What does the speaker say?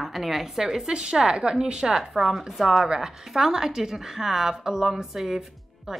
Anyway, so it's this shirt. I got a new shirt from Zara. I found that I didn't have a long sleeve